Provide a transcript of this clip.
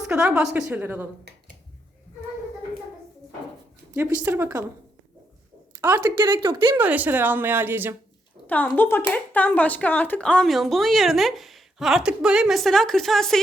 Kadar başka şeyler alalım. Yapıştır bakalım. Artık gerek yok değil mi böyle şeyler almaya Aliyeciğim? Tamam, bu paketten başka artık almayalım. Bunun yerine artık böyle mesela kırtasiye.